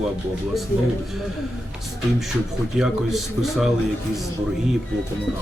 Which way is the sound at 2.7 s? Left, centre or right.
Centre.